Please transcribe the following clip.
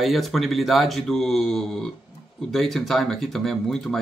Aí a disponibilidade do o date and time aqui também é muito mais.